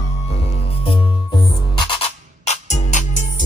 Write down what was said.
(no speech)